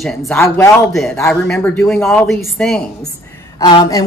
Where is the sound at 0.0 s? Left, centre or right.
Centre.